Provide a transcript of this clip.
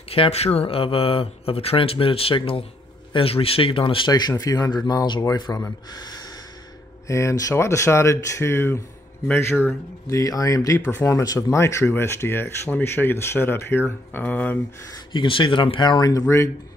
Capture of a transmitted signal as received on a station a few hundred miles away from him. And so I decided to measure the IMD performance of my truSDX. Let me show you the setup here. You can see that I'm powering the rig.